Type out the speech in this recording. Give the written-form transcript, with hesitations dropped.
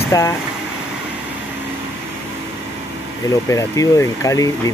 Está el operativo de Emcali.